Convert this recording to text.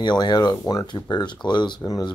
He only had like one or two pairs of clothes, him and his